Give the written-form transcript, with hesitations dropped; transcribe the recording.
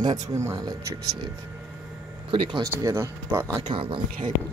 That's where my electrics live. Pretty close together, but I can't run a cable.